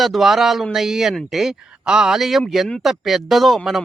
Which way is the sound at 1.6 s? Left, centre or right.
Right.